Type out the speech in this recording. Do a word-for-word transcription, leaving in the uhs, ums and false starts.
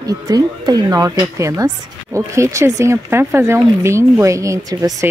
e trinta e nove apenas. O kitzinho pra fazer um bingo aí entre vocês.